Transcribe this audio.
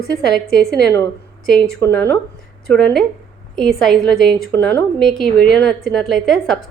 Select చేసి నేను చేయించుకున్నాను. చూడండి, ఈ సైజులో చేయించుకున్నాను. మీకు ఈ వీడియో నచ్చినట్లయితే.